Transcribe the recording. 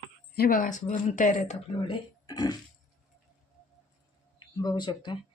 हे बघा, असं बनवून तयार आहेत आपले वडे, बघू शकता.